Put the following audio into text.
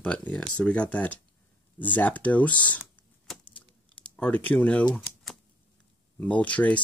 But yeah, so we got that Zapdos, Articuno, Moltres.